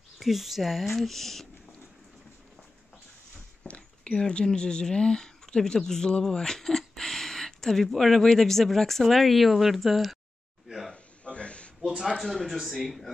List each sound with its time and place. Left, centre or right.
0.2 s speech: centre
3.6 s speech: left; by 10.1 s centre
11.2 s a sound: left
12.2 s speech: centre